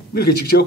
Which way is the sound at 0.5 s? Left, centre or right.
Left.